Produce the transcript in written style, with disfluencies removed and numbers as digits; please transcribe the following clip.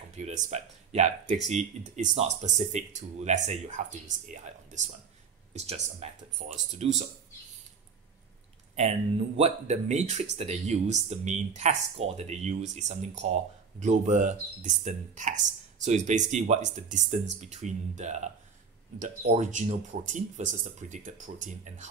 Computers. But yeah, it's not specific to, let's say you have to use AI on this one. It's just a method for us to do so. And what the matrix that they use, the main test score that they use is something called global distance test. So it's basically what is the distance between the original protein versus the predicted protein and how